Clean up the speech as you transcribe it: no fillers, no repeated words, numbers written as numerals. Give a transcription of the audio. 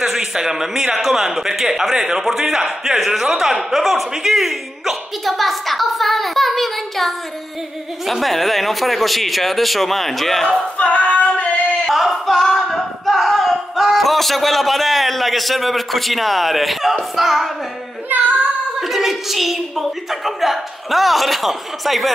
Su Instagram, mi raccomando, perché avrete l'opportunità di essere salutati dal vostro Vichingo. Vito, basta, ho fame, fammi mangiare. Va bene, dai, non fare così, cioè adesso mangi, eh. Ho fame, ho fame, ho fame, ho fame. Posa quella padella che serve per cucinare. Ho fame. No. Datemi il cibo, mi sto comprando. No, no, stai fermo.